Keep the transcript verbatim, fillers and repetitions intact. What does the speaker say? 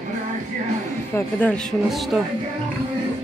Так, а дальше у нас что?